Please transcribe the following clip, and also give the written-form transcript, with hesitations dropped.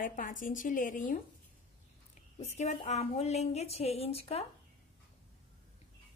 5.5 inch ही ले रही हूँ। उसके बाद आर्म होल लेंगे 6 इंच का।